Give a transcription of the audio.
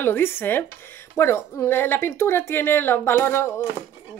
Lo dice, ¿eh? Bueno, la pintura tiene los valores.